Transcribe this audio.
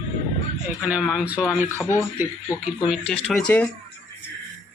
এখানে মাংস আমি খাবো, দেখবো কীরকমই টেস্ট হয়েছে।